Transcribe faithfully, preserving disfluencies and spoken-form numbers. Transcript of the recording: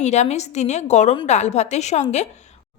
নিরামিষ দিনে গরম ডাল ভাতের সঙ্গে।